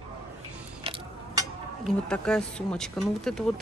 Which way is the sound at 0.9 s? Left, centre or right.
Centre.